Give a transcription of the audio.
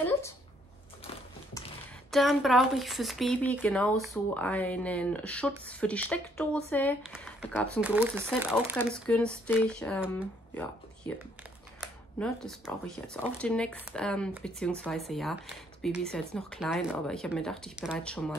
Dann brauche ich fürs Baby genauso einen Schutz für die Steckdose. Da gab es ein großes Set, auch ganz günstig. Ja, hier. Ne, das brauche ich jetzt auch demnächst. Beziehungsweise ja, das Baby ist ja jetzt noch klein, aber ich habe mir gedacht, ich bereite schon mal